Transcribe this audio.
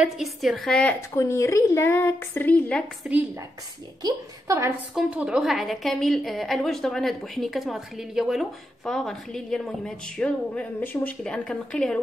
استرخاء، تكوني relax relax relax ياكي. طبعا خصكم توضعوها على كامل الوجه. طبعا هاد بوحنيكات ما غتخلي ليا والو، فغنخلي ليا المهم هاد الشيء وماشي مشكل لأن كنقي ليها.